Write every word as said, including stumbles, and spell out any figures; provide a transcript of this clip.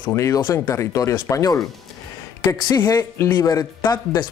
Unidos en territorio español, que exige libertad de